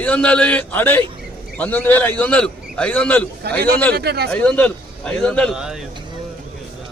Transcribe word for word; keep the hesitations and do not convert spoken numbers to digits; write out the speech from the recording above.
ఐదు వందలు అడే పంతొమ్మిది వేల ఐదు వందలు ఐదు వందలు ఐదు వందలు ఐదు వందలు ఐదు వందలు.